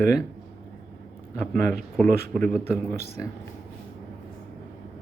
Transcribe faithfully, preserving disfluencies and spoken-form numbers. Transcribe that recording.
আপনার খোলস পরিবর্তন করছে।